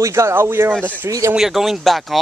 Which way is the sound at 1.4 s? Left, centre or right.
Centre.